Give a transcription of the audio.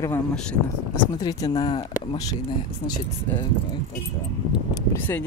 Первая машина. Посмотрите на машины. Значит, присоединяйтесь.